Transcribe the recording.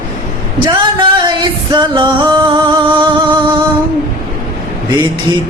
জানাই সালাম। ব্যথিত।